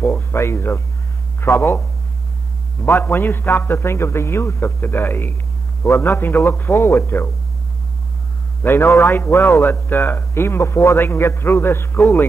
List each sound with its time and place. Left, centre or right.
0.3 s a man's voice: left
8.6 s a man's voice: left